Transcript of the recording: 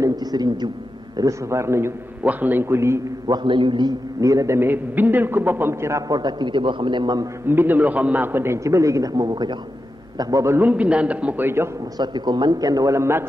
Nañ ci sëriñ diw, recevoir nañu, wax nañ ko lii, wax nañu lii, nii la demee, bindal ko boppam ci rapport d'activité boo xam ne mam mbindam loxoom maa ko denc ba léegi, ndax moo ma ko jox, ndax booba lu mu bindaan daf ma koy jox, ma sotti ko man kenn wala maag.